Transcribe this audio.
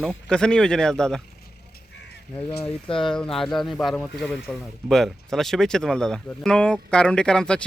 कसं नियोजन आहे आज दादा? इथला नाला आणि बारामतीचा बैल पळणार. बरं, चला, शुभेच्छा तुम्हाला दादा. नो कारुंडेकरांचा.